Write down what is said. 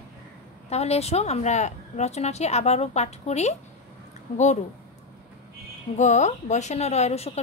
তাহলে এসো আমরা রচনাটি আবারও পাঠ করি। গরু, গ বৈষ্ণব রয় রসকার।